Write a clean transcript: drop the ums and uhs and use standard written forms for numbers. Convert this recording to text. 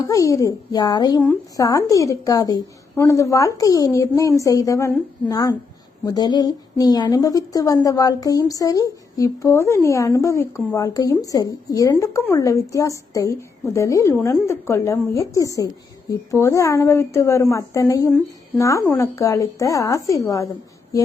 இரு, யாரையும் சார்ந்து இருக்காதே. உனது வாழ்க்கையை நிர்ணயம் செய்தவன் நான். முதலில் நீ அனுபவித்து வந்த வாழ்க்கையும் சரி, இப்போது நீ அனுபவிக்கும் வாழ்க்கையும் சரி, இரண்டுக்கும் உள்ள வித்தியாசத்தை முதலில் உணர்ந்து கொள்ள முயற்சி செய். இப்போது அனுபவித்து வரும் அத்தனையும் நான் உனக்கு அளித்த ஆசீர்வாதம்.